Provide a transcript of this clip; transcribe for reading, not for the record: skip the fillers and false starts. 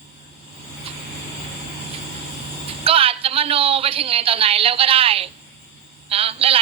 ก็อาจจะมโนไปถึงไหนต่อไหนแล้วก็ได้ นะหลาย